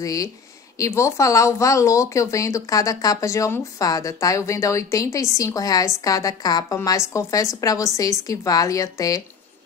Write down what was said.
E vou falar o valor que eu vendo cada capa de almofada, tá? Eu vendo a R$ 85 cada capa, mas confesso pra vocês que vale até.